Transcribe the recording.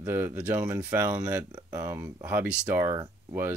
The gentleman found that Hobbystar was